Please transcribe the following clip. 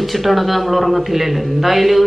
വെച്ചിട്ടാണൊക്കെ നമ്മൾ ഉറങ്ങത്തില്ലല്ലോ. എന്തായാലും.